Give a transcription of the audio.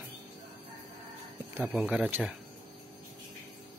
Kita bongkar aja.